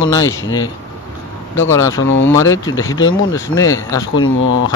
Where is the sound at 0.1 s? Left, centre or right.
Centre.